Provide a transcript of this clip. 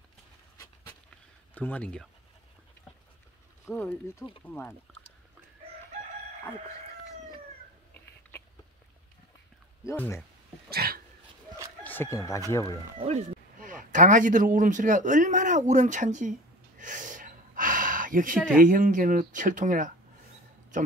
두 마리인겨. 그 유튜브만. 아이 그래. 네. 자, 새끼는 다 귀여워요. 강아지들 울음소리가 얼마나 우렁찬지. 아, 역시 대형견의 혈통이라. 좀.